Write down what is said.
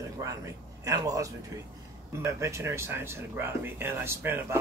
Agronomy, animal husbandry, veterinary science and agronomy, and I spent about